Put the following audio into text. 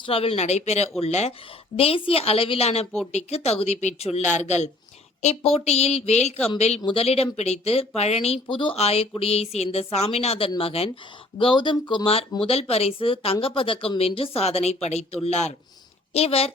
மகாராஷ்டிராவில் நடைபெற உள்ள தேசிய அளவிலான போட்டிக்கு தகுதி பெற்றுள்ளார்கள். இப்போட்டியில் வேல்கம்பில் முதலிடம் பிடித்து பழனி புது ஆயக்குடியை சேர்ந்த சாமிநாதன் மகன் கௌதம் குமார் முதல் பரிசு தங்கப்பதக்கம் வென்று சாதனை படைத்துள்ளார். இவர்